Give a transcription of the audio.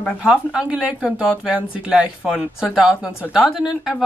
Beim Hafen angelegt und dort werden sie gleich von Soldaten und Soldatinnen erwartet.